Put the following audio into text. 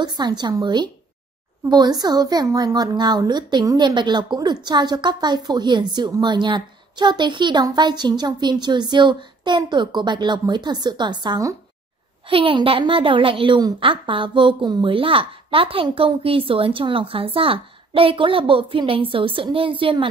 Bước sang trang mới. Vốn sở hữu vẻ ngoài ngọt ngào nữ tính nên Bạch Lộc cũng được trao cho các vai phụ hiền dịu mờ nhạt. Cho tới khi đóng vai chính trong phim Chiêu Diêu, tên tuổi của Bạch Lộc mới thật sự tỏa sáng. Hình ảnh đại ma đầu lạnh lùng, ác bá vô cùng mới lạ đã thành công ghi dấu ấn trong lòng khán giả. Đây cũng là bộ phim đánh dấu sự nên duyên màn.